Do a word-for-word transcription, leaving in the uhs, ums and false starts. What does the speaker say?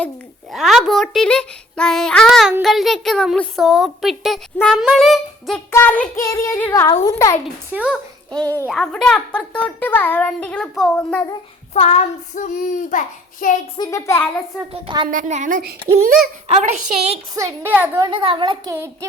ആ ബോട്ടിൽ ആ അങ്കിളിനെയൊക്കെ നമ്മൾ സോപ്പിട്ട് നമ്മൾ ജക്കാറിൽ കയറി ഒരു റൗണ്ട് അടിച്ചു. ഏ, അവിടെ അപ്പുറത്തോട്ട് വണ്ടികൾ പോകുന്നത് ഫാംസും ഷേക്സിന്റെ പാലസും ഒക്കെ കാണാനാണ്. ഇന്ന് അവിടെ ഷേക്സ് ഉണ്ട്, അതുകൊണ്ട് നമ്മളെ കയറ്റി.